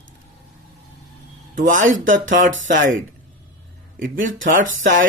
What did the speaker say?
Twice the third side. It means third side.